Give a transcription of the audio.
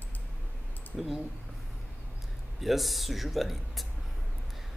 Nouveau. Pièce, je valide.